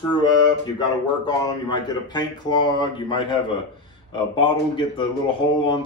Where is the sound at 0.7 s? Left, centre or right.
Centre.